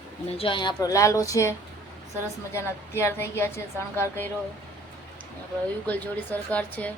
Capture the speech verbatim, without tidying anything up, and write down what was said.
અને જો અહીંયા આપણો લાલો છે, સરસ મજાના તૈયાર થઈ ગયા છે, શણગાર કર્યો. આપણો યુગલ જોડી સરકાર છે.